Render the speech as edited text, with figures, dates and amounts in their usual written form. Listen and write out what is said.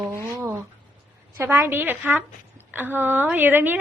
สบายดีเหรอครับอ๋ออยู่ตรงนี้